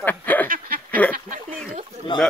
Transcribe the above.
No.